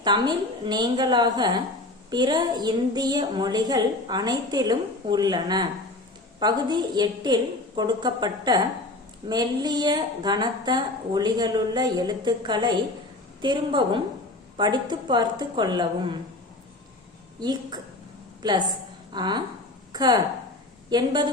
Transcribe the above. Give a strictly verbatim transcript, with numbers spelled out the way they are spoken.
தமிழ் நீங்கலாக பிற இந்திய மொழிகள் அனைத்திலும் உள்ளன. பகுதி எட்டில் கொடுக்கப்பட்ட மெல்லிய கனத்த ஒலிகளுள்ள எழுத்துக்களை திரும்பவும் படித்து பார்த்து கொள்ளவும். இக் பிளஸ் அ க என்பது.